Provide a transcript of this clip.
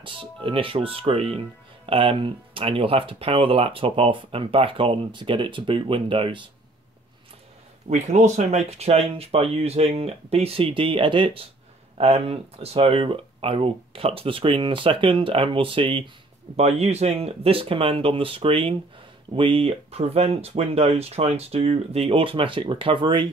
initial screen, and you'll have to power the laptop off and back on to get it to boot Windows. We can also make a change by using BCDEdit. So I will cut to the screen in a second and we'll see by using this command on the screen, we prevent Windows trying to do the automatic recovery.